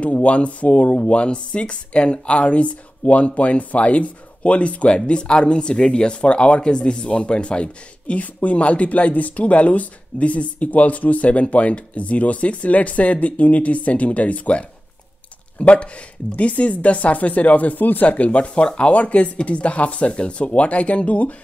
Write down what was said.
1416 and r is 1.5 whole square. This r means radius. For our case, this is 1.5. If we multiply these two values, this is equals to 7.06. Let's say the unit is centimeter square. But this is the surface area of a full circle, but for our case it is the half circle. So what I can do,